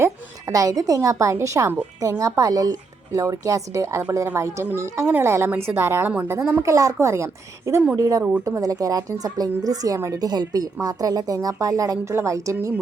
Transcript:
അതായത് തേങ്ങാപ്പാലിന്റെ shampoo. തേങ്ങാപ്പാലിൽ lauric acid, അതുപോലെ തന്നെ വൈറ്റമിൻ ഇ അങ്ങനെയുള്ള എലമെൻറ്റ്സ് ധാരാളം ഉണ്ടെന്ന് നമുക്കെല്ലാവർക്കും അറിയാം. ഇത് മുടിയുടെ റൂട്ട് മുതൽ keratin supply increase ചെയ്യാൻ വേണ്ടിയിട്ട് ഹെൽപ്പ് ചെയ്യും. മാത്രമല്ല തേങ്ങാപ്പാലിൽ അടങ്ങിയിട്ടുള്ള വൈറ്റമിൻ ഇ.